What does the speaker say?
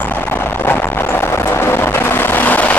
(no speech)